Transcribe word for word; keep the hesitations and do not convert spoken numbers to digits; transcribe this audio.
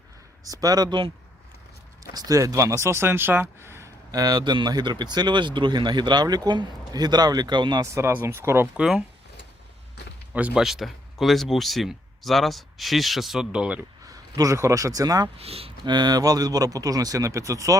Спереду стоять два насоси Н Ш, е, один на гідропідсилювач, другий на гідравліку. Гідравліка у нас разом з коробкою. Ось бачите, колись був сім, зараз шість тисяч шістсот доларів. Дуже хороша ціна. Е, Вал відбору потужності на п'ятсот сорок.